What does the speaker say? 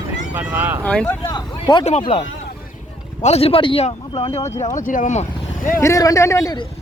போட்டு மாப்பிள வளைச்சிரு பாடிக்கியா மாப்பிள, வண்டி வளைச்சிரியா வளைச்சிரியா. ஆமாம், இரு இரு, வண்டி வண்டி வண்டி.